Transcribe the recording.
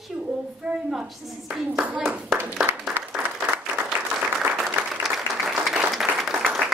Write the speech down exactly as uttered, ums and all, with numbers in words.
Thank you all very much. This has been delightful.